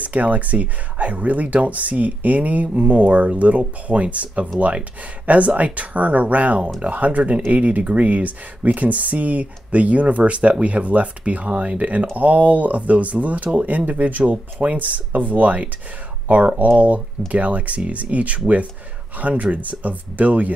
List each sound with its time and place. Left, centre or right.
0.0 s speech: right
2.7 s speech: right
14.3 s speech: right